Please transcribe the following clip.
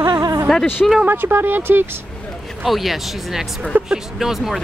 Now, does she know much about antiques? Oh, yes, she's an expert. She knows more